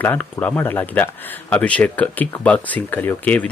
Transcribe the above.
Plan ಕೂಡ ಮಾಡಲಾಗಿದೆ. Abhishek kick boxing ಕಲಿಯೋಕೆ.